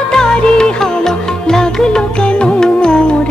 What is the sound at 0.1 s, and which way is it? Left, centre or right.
Music, centre.